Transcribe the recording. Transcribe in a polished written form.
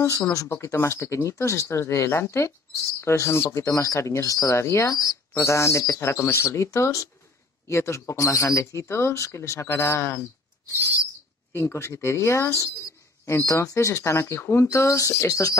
Unos un poquito más pequeñitos, estos de delante, por eso son un poquito más cariñosos todavía, porque acaban de empezar a comer solitos, y otros un poco más grandecitos que les sacarán 5 o 7 días. Entonces están aquí juntos. Estos.